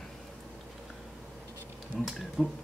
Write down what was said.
Oh,